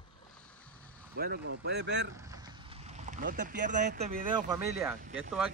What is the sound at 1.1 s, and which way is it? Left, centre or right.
Speech, right.